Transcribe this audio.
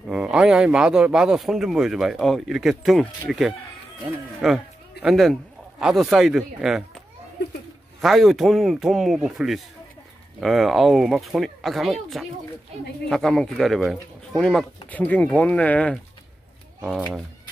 아니, 아니, mother, mother 손 좀 보여줘봐요. 이렇게 등, 이렇게. And then, other side. 예. 가요, don't move, please. 예, 아우, 막 손이, 아, 가만, 자, 잠깐만 기다려봐요. 손이 막 팅팅 부었네. 아.